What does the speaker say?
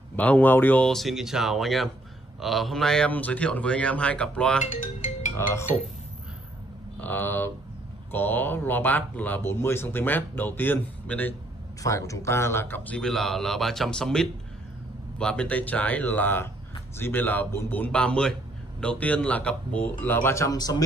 Bá Hùng Audio xin kính chào anh em. Hôm nay em giới thiệu với anh em hai cặp loa khủng, có loa bass là 40 cm. Đầu tiên bên đây phải của chúng ta là cặp JBL L300 Summit và bên tay trái là JBL 4430. Đầu tiên là cặp L300 Summit.